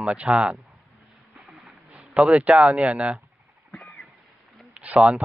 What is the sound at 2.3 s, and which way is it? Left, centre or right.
Speech, right.